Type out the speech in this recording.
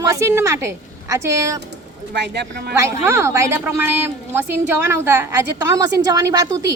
Machine માટે આજે વાયદા પ્રમાણે, હા, વાયદા પ્રમાણે મશીન જવાના હતા. આજે 3 મશીન જવાની વાત હતી.